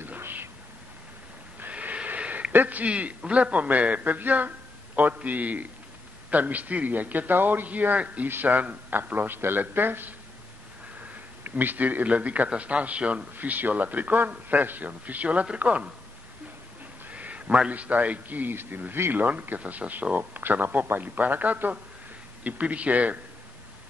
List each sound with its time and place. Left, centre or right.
0.2 s whispering: right
1.7 s a sound: right
2.9 s a man's voice: right
11.4 s a man's voice: right
17.1 s a sound: right
17.6 s a man's voice: right